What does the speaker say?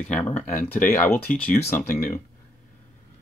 Camera, and today I will teach you something new.